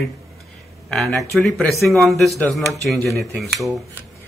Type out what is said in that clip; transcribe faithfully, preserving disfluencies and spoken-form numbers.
And actually pressing on this does not change anything. So